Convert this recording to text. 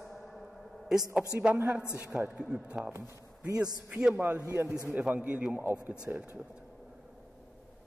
ist, ob sie Barmherzigkeit geübt haben, wie es viermal hier in diesem Evangelium aufgezählt wird.